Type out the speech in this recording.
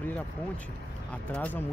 Abrir a ponte atrasa muito.